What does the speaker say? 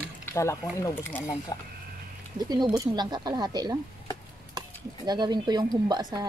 Kala ko inubos mo ang langka. Hindi ko inubos yung langka, kalahati lang. Gagawin ko yung humba sa